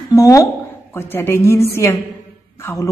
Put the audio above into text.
โมง ก็จะได้ยินเสียงเขา